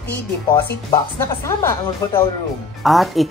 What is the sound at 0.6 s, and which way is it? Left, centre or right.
A woman's voice, centre.